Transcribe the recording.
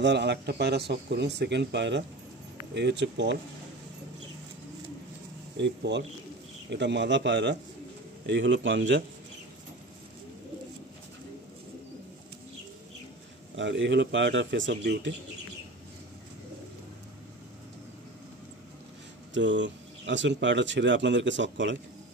আর একটা পায়রা শখ করুন, সেকেন্ড পায়রা। এই হচ্ছে পর, এই পর, এটা মাদা পায়রা। এই হলো পাঞ্জা, আর এই হলো পায়রাটার face of beauty. তো আসুন পায়রাটা ছেড়ে আপনাদেরকে শখ করাই।